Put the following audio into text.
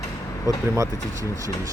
От приймати ті чи інші рішення.